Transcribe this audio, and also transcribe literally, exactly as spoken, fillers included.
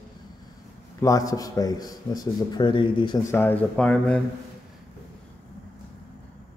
Lots of space. This is a pretty decent sized apartment.